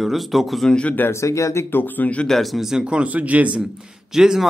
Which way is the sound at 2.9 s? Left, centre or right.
Right.